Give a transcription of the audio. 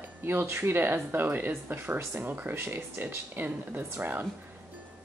You'll treat it as though it is the first single crochet stitch in this round.